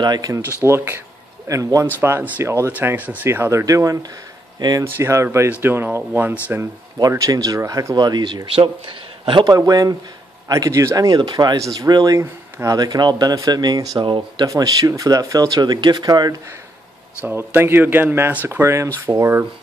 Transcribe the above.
I can just look in one spot and see all the tanks and see how they're doing and see how everybody's doing all at once, and water changes are a heck of a lot easier. So I hope I win. I could use any of the prizes really. They can all benefit me, so definitely shooting for that filter, the gift card. So thank you again, MASSAQUARIUMS, for